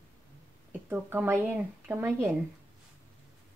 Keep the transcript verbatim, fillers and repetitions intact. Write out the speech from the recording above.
Ito, kamayin. Kamayin.